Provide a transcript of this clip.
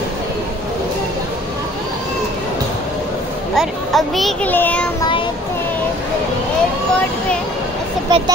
और अभी के लिए हम आए थे एयरपोर्ट पे, ऐसे पता।